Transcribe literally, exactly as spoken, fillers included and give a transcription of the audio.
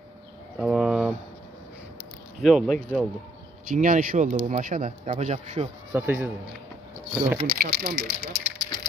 Tamam. Güzel oldu la, güzel oldu. Cingan işi oldu bu maşa da. Yapacak bir şey yok. Satacağız yani. Yok, bunu satmam belki.